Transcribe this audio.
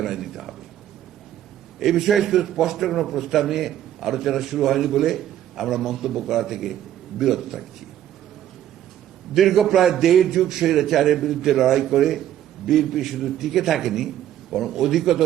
দিতে হবে। এই বিষয়ে সুস্পষ্ট কোনো প্রস্তাব নিয়ে আলোচনা শুরু হয়নি বলে আমরা মন্তব্য করা থেকে বিরত থাকছি। দীর্ঘ প্রায় দেড় যুগ স্বৈরাচারের বিরুদ্ধে লড়াই করে বিএনপি শুধু টিকে থাকেনি, বরং অধিকতর।